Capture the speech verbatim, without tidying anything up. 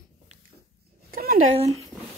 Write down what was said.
Come on, darling.